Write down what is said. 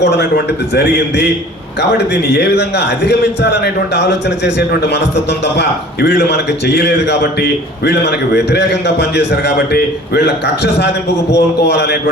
కూడనటువంటిది జరిగింది. కాబట్టి దీన్ని ఏ విధంగా అధిగమించాలనేటువంటి ఆలోచన చేసేటువంటి మనస్తత్వం తప్ప, వీళ్ళు మనకు చెయ్యలేదు కాబట్టి, వీళ్ళు మనకి వ్యతిరేకంగా పనిచేశారు కాబట్టి వీళ్ళ కక్ష సాధింపుకు పోనుకోవాలనేటువంటి.